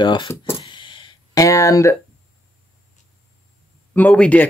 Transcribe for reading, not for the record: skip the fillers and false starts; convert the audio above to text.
Stuff. And Moby Dick.